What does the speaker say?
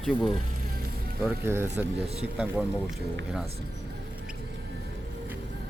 튜브 이렇게 해서 이제 식당 골목을 쭉 해놨습니다.